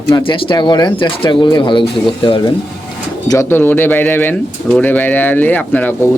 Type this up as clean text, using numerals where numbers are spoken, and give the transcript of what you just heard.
আপনারা চেষ্টা করেন, চেষ্টা করলে ভালো কিছু করতে পারবেন। যত রোডে বাইরেবেন, রোডে বাইরে এলে আপনারা কবুতর।